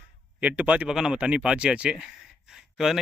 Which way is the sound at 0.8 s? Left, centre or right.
Centre.